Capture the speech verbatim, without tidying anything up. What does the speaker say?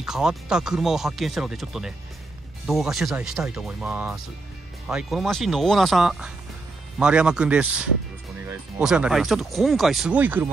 変わった車を発見したので、ちょっとね、動画取材したいと思います。はい、このマシンのオーナーさん、丸山くんです。よろしくお願いします。お世話になります。はい、ちょっと今回すごい車。